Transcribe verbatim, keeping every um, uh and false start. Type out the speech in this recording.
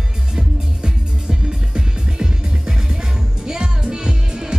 Get out here.